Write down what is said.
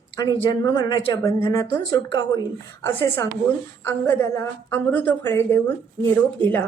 आणि जन्ममरणाच्या बंधनातून सुटका होईल, असे सांगून अंगदाला अमृत फळे देऊन निरोप दिला.